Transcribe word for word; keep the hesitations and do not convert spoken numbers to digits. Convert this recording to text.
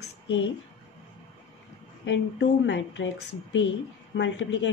A into matrix B multiplication.